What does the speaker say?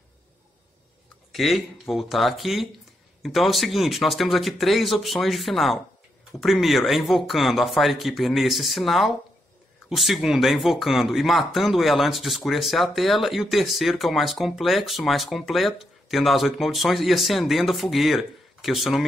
Ok? Voltar aqui. Então é o seguinte, nós temos aqui três opções de final. O primeiro é invocando a Firekeeper nesse sinal. O segundo é invocando e matando ela antes de escurecer a tela. E o terceiro, que é o mais complexo, mais completo, tendo as 8 maldições e acendendo a fogueira. Porque se eu não me